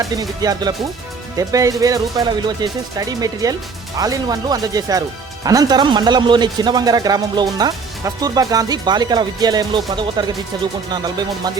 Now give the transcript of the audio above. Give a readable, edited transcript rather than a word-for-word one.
విద్యార్థులకు 75,000 రూపాయల విలువ చేసే study material all in వన్లు అందజేశారు. అనంతరం మండలంలోని చిన్నవంగర గ్రామంలో ఉన్న కస్తూర్బా గాంధీ బాలికల విద్యాలయంలో 10వ తరగతి చదువుకుంటున్న 43 మంది